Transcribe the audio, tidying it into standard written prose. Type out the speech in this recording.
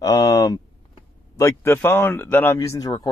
Like the phone that I'm using to record.